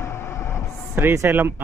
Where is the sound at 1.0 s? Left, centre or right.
Right.